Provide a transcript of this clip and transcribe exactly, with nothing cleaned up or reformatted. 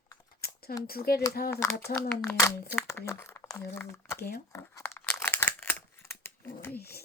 전 두 개를 사와서 사천 원을 썼고요. 열어볼게요. 어.